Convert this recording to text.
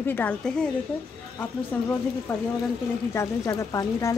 भी डालते हैं। देखो, आप लोग से अनुरोध है कि पर्यावरण के लिए भी ज़्यादा से ज़्यादा पानी डालें।